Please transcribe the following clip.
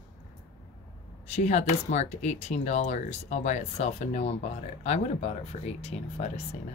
She had this marked $18 all by itself and no one bought it. I would have bought it for 18 if I'd have seen it.